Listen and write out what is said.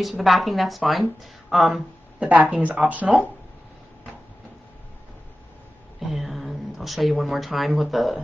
Use for the backing, that's fine. The backing is optional. And I'll show you one more time what the